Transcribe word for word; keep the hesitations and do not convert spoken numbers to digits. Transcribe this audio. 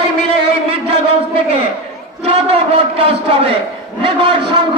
মিলে এই মির্জাগঞ্জ থেকে যত ব্রডকাস্ট হবে, রেকর্ড সংখ্যক।